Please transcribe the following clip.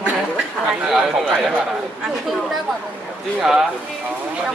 ของไก่ได้ป่ะ จริงเหรออ๋อ